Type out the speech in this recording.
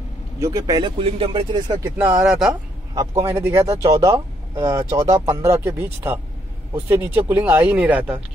जो कि पहले कूलिंग टेम्परेचर इसका कितना आ रहा था आपको मैंने दिखाया था, 14-15 के बीच था, उससे नीचे कूलिंग आ ही नहीं रहा था।